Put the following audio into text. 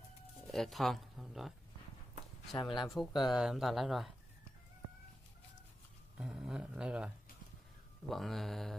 Thon đó. Sau 15 phút chúng ta lấy rồi. Lấy rồi. Bạn.